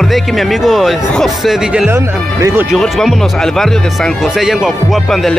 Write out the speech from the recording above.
Recordé que mi amigo José Villalón me dijo: George, vámonos al barrio de San José, allá en Huajuapan de